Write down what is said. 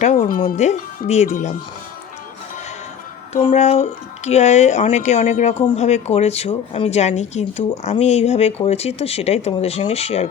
ওর মধ্যে দিয়ে দিলাম। তোমরাও কীভাবে অনেকে অনেক রকমভাবে করেছো আমি জানি, কিন্তু আমি এইভাবে করেছি, তো সেটাই তোমাদের সঙ্গে শেয়ার।